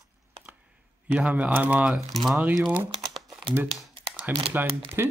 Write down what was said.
Hier haben wir einmal Mario mit einem kleinen Pilz.